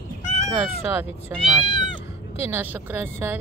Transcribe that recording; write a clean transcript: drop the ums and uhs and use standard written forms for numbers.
Красавица наша. Ты наша красавица.